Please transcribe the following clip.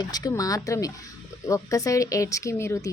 ఎడ్జ్కి మాత్రమే, ఒక్క సైడ్ ఎడ్జ్కి మీరు.